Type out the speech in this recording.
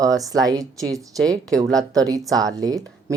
Slice चीजचे ठेवलात तरी चालेल. मी.